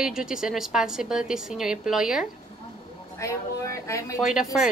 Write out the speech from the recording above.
Your duties and responsibilities in your employer? I For the first.